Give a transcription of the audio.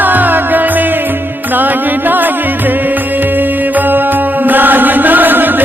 गणे नाही नाही देवा. नाही नाही.